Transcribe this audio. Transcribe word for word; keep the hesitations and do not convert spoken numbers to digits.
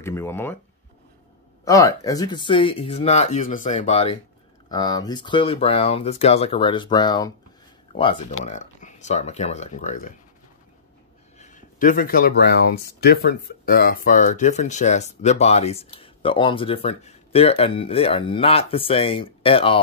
Give me one moment. All right, as you can see, he's not using the same body. Um, he's clearly brown. This guy's like a reddish brown. Why is it doing that? Sorry, my camera's acting crazy. Different color browns, different uh, fur, different chest, their bodies, the arms are different. They're, they are not the same at all.